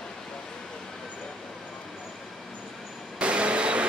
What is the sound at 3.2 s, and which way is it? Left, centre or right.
Vehicle, right.